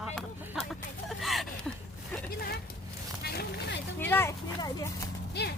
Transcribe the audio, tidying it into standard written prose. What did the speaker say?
ที่รักถ่ายรูปให้หน่อยตรงนี้ นี่ได้นี่ได้เนี่ย เนี่ย